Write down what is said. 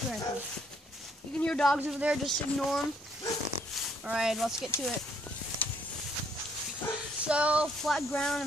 You can hear dogs over there, just ignore them. Alright, let's get to it. So, flat ground.